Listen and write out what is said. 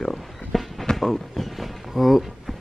Go. Oh. Oh.